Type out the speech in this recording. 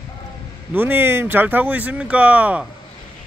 누님 잘 타고 있습니까?